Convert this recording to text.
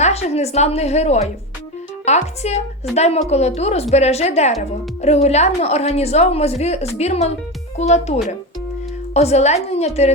Наших незламних героїв. Акція «Здай макулатуру, збережи дерево». Регулярно організовуємо збір макулатури. Озеленення території.